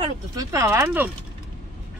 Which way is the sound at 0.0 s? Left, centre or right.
Centre.